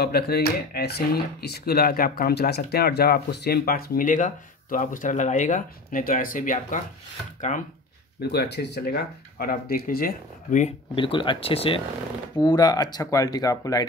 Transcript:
आप रख लीजिए, ऐसे ही इसको लगा के आप काम चला सकते हैं। और जब आपको सेम पार्ट्स मिलेगा तो आप उस तरह लगाइएगा, नहीं तो ऐसे भी आपका काम बिल्कुल अच्छे से चलेगा। और आप देख लीजिए अभी बिल्कुल अच्छे से पूरा अच्छा क्वालिटी का आपको लाइट।